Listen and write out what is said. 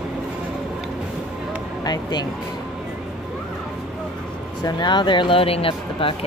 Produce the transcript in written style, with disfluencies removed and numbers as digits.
I think. So now they're loading up the bucket.